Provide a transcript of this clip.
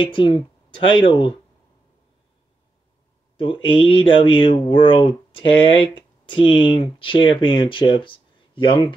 Team title, the AEW World Tag Team Championships, Young.